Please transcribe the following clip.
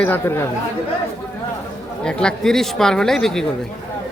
দাঁতের গাভী 1,30,000 পার হলেই বিক্রি করবে।